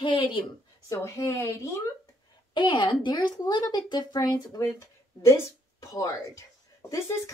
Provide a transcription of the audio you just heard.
Haerim. So Haerim. And there's a little bit difference with this part. This is